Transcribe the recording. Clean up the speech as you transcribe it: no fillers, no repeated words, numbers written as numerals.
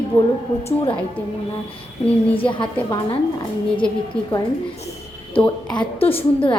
বলবো, প্রচুর আইটেম ওনার, উনি নিজে হাতে বানান আর নিজে বিক্রি করেন। তো এত সুন্দর।